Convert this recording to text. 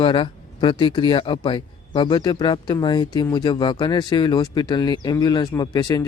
દ્વારા પ્રતિક્રિયા અપાઈ. બાબતે પ્રાપ્ત માહિતી મુજબ વાંકાનેર સિવિલ હોસ્પિટલની એમ્બ્યુલન્સમાં પેસેન્જર.